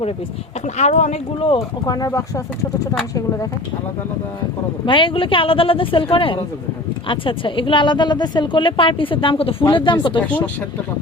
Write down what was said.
করে পিস। এখন আরো অনেকগুলো গয়নার বাক্স আছে ছোট ছোট, আমি সেগুলো দেখাই। আলাদা আলাদা করা যাবে। ভাই, এগুলো কি আলাদা আলাদা সেল করেন? করা যাবে, হ্যাঁ। আচ্ছা, এগুলো আলাদা আলাদা সেল করলে পার পিসের দাম কত? ফুলের দাম কত? ফুল 160 টাকা।